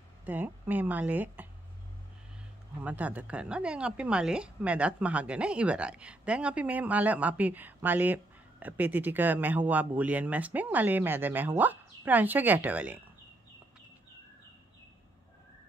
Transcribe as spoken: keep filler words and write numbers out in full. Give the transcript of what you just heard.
දැන් මේ මලේ ඔහොම තද කරනවා. දැන් අපි මලේ මැදත් මහගෙන ඉවරයි. දැන් අපි මේ මල අපි මලේ පෙති ටික මැහුවා බූලියන් මැස්මෙන්, මලේ මැද මැහුවා ප්‍රංශ ගැට වලින්.